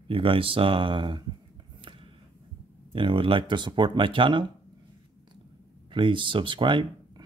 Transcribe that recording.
You guys would like to support my channel, please subscribe.